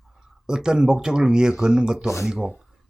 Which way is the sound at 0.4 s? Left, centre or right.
Centre.